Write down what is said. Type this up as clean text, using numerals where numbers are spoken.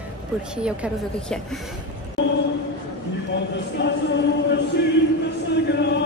Porque eu quero ver o que que é.